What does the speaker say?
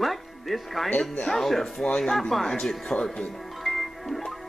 This kind of And now we're flying on the magic carpet.